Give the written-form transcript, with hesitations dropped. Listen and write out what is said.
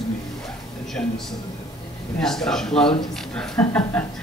The agenda so that the Yeah, so it discussion. flows.